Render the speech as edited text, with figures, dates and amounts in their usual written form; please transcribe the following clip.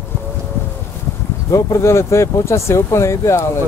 Do prdele, to je počasie úplne ideálne.